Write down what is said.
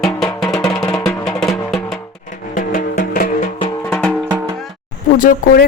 পুজো করে।